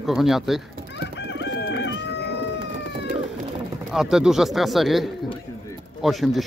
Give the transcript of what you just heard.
Koroniatych. A te duże strasery? 80.